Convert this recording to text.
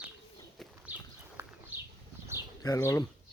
Gel oğlum.